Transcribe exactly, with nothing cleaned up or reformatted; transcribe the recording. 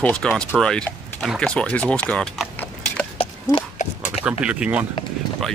Horse Guards Parade. And guess what? Here's a horse guard. Whew, rather grumpy looking one. But